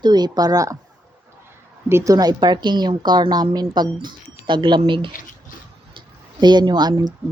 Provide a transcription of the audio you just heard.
Eh, para dito na i-parking yung car namin pag taglamig. Ayan yung aming.